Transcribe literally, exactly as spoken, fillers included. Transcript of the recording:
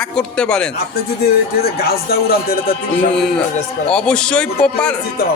করতে পারেন। আপনি যদি এটা গাছ দা উড়ান তাহলে তার তিনশো অবশ্যই প্রপার। দিতে হবে।